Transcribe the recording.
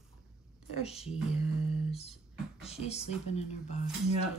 There she is. She's sleeping in her box. Yep.